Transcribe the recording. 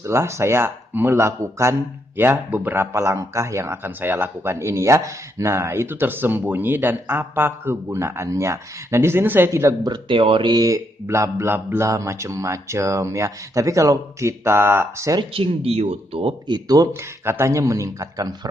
Setelah saya melakukan ya beberapa langkah yang akan saya lakukan ini ya. Nah, itu tersembunyi dan apa kegunaannya. Nah, di sini saya tidak berteori bla bla bla macem-macem ya. Tapi kalau kita searching di YouTube itu katanya meningkatkan.